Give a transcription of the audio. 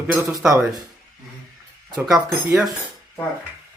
Dopiero co wstałeś. Co, kawkę pijesz? Tak.